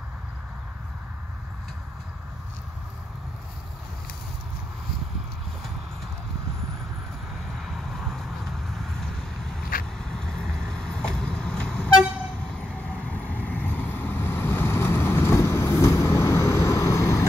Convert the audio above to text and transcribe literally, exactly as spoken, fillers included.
(no speech)